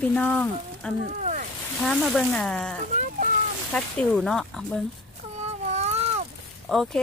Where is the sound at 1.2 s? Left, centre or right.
Right.